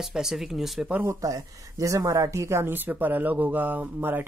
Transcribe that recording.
Specific newspaper होता है। जैसे मराठी का न्यूज़पेपर अलग होगा, मराठी।